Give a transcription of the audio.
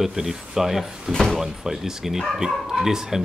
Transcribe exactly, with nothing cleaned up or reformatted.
twenty-five two zero one five. This guinea pig, this hamster.